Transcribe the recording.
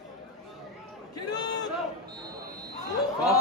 Get up!